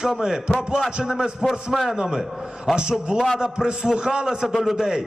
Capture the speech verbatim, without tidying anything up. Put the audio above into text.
проплаченими спортсменами, а щоб влада прислухалася до людей.